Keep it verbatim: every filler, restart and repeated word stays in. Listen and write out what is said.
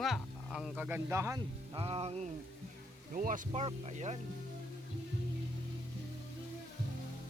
Nga, ang kagandahan ng Noah's Park. Ayan.